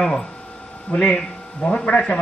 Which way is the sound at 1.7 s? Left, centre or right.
Left.